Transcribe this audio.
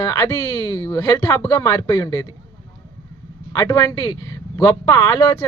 అది హెల్త్ హబ్గా మారిపోయి ఉండేది. అటువంటి గొప్ప ఆలోచన.